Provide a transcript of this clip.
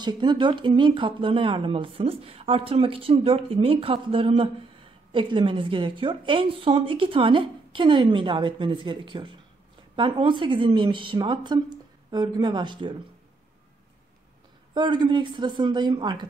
Şeklinde 4 ilmeğin katlarını ayarlamalısınız. Artırmak için 4 ilmeğin katlarını eklemeniz gerekiyor. En son 2 tane kenar ilmeği ilave etmeniz gerekiyor. Ben 18 ilmeğimi şişime attım. Örgüme başlıyorum. Örgümün ilk sırasındayım. Arka